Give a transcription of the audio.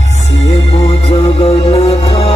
ସିଏ ମୋ ଜଗନ୍ନାଥ।